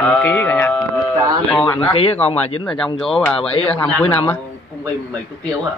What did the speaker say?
Ký cả nhà. Con anh ký con mà dính ở trong chỗ và bẫy thăm cuối năm á. Cũng vì mấy chục triệu à.